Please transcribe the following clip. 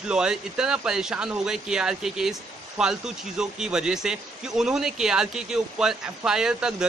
Lawyer इतना परेशान हो गए KRK के इस फालतू चीज़ों की वजह से कि उन्होंने KRK के ऊपर FIR तक।